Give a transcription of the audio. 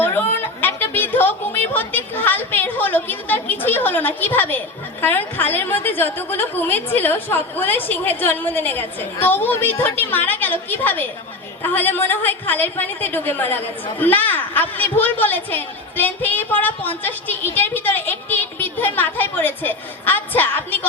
ধরুন একটা বৃদ্ধ কুমির ভর্তি খাল পের হলো, কিন্তু তার কিছুই হলো না, কিভাবে? কারণ খালের মধ্যে যতগুলো কুমির ছিল সবগুলোই সিংহের জন্মদিনে গেছে। তবু বৃদ্ধটি মারা গেল কিভাবে? তাহলে মনে হয় খালের পানিতে ডুবে মারা গেছে। না, আপনি ভুল বলেছেন। প্লেন থেকে পড়া 50টি ইটের ভিতরে একটি ইট বৃদ্ধের মাথায় পড়েছে। আচ্ছা, আপনি।